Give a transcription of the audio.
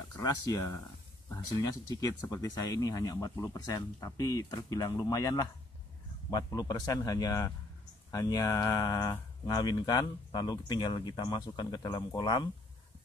Keras ya hasilnya sedikit, seperti saya ini hanya 40%, tapi terbilang lumayan lah. 40% hanya ngawinkan, lalu tinggal kita masukkan ke dalam kolam.